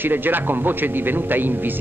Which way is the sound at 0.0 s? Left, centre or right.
Right.